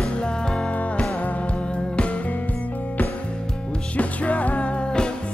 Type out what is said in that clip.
Lines. We should try.